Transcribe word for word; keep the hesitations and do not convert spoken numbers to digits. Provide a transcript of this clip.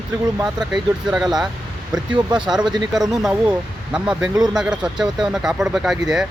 ಮಂತ್ರಿಗಳು ಮಾತ್ರ ಕೈ ಜೋಡಿಸಿದ್ರಾಗಲ್ಲ, ಪ್ರತಿಯೊಬ್ಬ ಸಾರ್ವಜನಿಕರನ್ನು ನಾವು ನಮ್ಮ ಬೆಂಗಳೂರು ನಗರ ಸ್ವಚ್ಛತೆಯನ್ನು ಕಾಪಾಡಬೇಕಾಗಿದೆ.